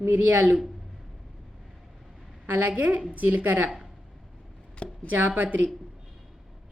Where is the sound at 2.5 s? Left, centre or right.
Right.